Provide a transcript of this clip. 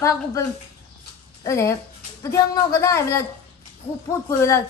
พากูไปไหนไปเที่ยวข้างนอกก็ได้เวลาพูดคุยเวลา